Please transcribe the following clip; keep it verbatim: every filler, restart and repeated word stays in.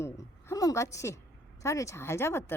한몸같이 자리를 잘 잡았더라.